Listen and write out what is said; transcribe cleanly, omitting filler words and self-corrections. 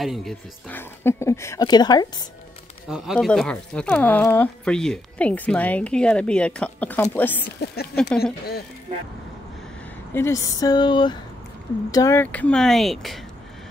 I didn't get this doll. Okay, the hearts? Oh, I'll get the hearts. Okay. Aww. For you. Thanks, Mike. You gotta be an accomplice. It is so dark, Mike.